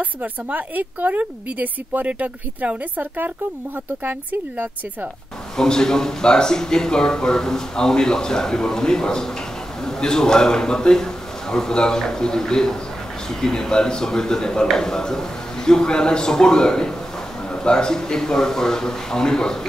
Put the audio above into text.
10 वर्षमा 1 करोड विदेशी पर्यटक भित्राउने सरकारको महत्वाकांक्षी लक्ष्य छ। कमसेकम वार्षिक 1 करोड पर्यटन आउने लक्ष्य हामीले बनाउनै पर्छ। त्यसो भयो भने मात्रै हाम्रो प्रधानमन्त्रीज्यूले सुखी नेपाली समृद्ध नेपाल भन्नुभएको छ, त्यो कुरालाई सपोर्ट गर्ने वार्षिक 1 करोड पर्यटक आउनै पर्छ।